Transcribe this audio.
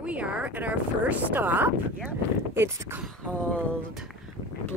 We are at our first stop. Yep. It's called